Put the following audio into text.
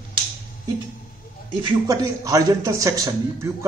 If you cut a horizontal section, if you